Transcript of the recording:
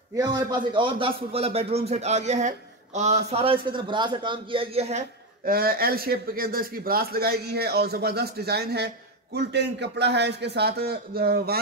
ये हमारे पास एक और 10 फुट वाला बेडरूम सेट आ गया है। सारा इसके अंदर ब्रास का काम किया गया है। एल शेप के अंदर इसकी ब्रास लगाई गई है और ज़बरदस्त डिज़ाइन है। कुल्टिंग कपड़ा है इसके साथ।